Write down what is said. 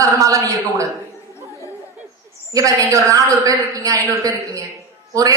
உதாரணமாலாம் நீ இருக்கக்கூடாது. இங்க பாருங்க, இங்க ஒரு 400 பேர் இருக்கீங்க, 500 பேர் இருக்கீங்க. ஒரே